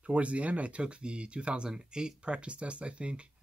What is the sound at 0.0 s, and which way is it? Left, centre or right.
Speech, right.